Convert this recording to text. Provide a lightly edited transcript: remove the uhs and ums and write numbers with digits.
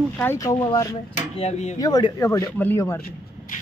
काई कहूँ अबार मैं। यो बढ़िया, यो बढ़िया, मलियो मार दे।